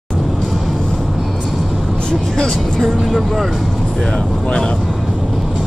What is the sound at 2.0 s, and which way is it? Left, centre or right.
Speech, left.